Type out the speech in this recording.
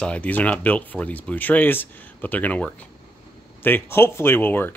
These are not built for these blue trays, but they're going to work. They hopefully will work.